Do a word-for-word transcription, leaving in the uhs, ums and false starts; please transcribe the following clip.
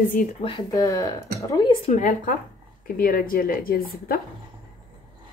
نزيد واحد رويس المعلقة كبيرة ديال ديال الزبدة.